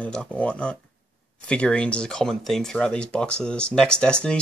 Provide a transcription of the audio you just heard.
It up and whatnot. Figurines is a common theme throughout these boxes. Next Destiny.